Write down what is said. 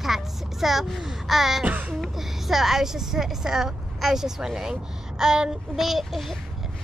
Cats. So I was just wondering. They.